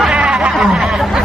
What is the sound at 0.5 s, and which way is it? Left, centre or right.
Speech, centre.